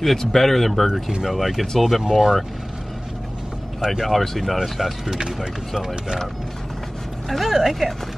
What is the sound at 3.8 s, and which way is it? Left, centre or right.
Speech, centre.